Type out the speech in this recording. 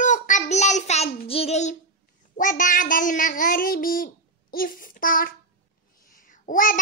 قبل الفجر، وبعد المغرب إفطر.